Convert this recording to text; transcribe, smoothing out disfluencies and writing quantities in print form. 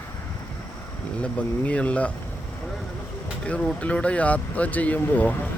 നല്ല ഭംഗിയുള്ള ഈ റൂട്ടിലൂടെ യാത്ര ചെയ്യുമ്പോൾ.